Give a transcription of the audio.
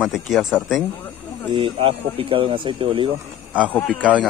Mantequilla al sartén. Ajo picado en aceite de oliva. Ajo picado en